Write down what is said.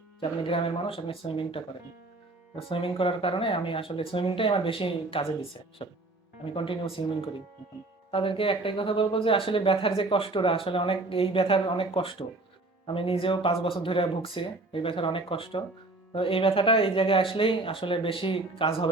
যে আপনি গ্রামের মানুষ, আপনি সুইমিংটা করেন। তো সুইমিং করার কারণে আমি আসলে সুইমিংটাই আমার বেশি কাজে দিছে। আসলে আমি কন্টিনিউ সুইমিং করি এখন। তাদেরকে একটাই কথা বলবো যে আসলে ব্যথার যে কষ্টটা, আসলে অনেক, এই ব্যথার অনেক কষ্ট। আমি নিজেও 5 বছর ধরে ভুগছি, এই ব্যথার অনেক কষ্ট। তো এই ব্যথাটা এই জায়গায় আসলেই আসলে বেশি কাজ হবে।